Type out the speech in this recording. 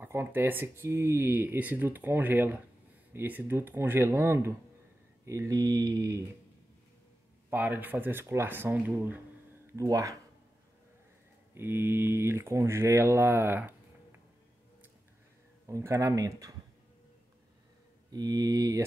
Acontece que esse duto congela. E esse duto congelando, ele para de fazer a circulação do ar. E ele congela o encanamento. E